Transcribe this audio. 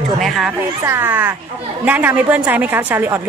ถูกไหมคะจะ แนะนำให้เพื่อนใช้ไหมครับ Chariot?